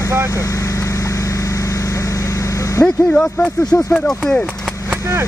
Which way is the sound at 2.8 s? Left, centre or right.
Centre.